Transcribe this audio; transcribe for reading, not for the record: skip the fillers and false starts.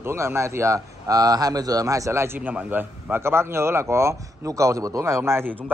Tối ngày hôm nay thì 20 giờ em hai sẽ livestream nha mọi người. Và các bác nhớ là có nhu cầu thì buổi tối ngày hôm nay thì chúng ta.